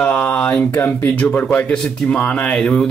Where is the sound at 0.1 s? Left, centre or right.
Left.